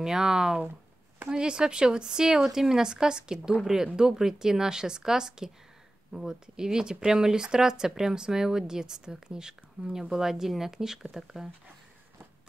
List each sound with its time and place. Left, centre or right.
0.0 s speech: centre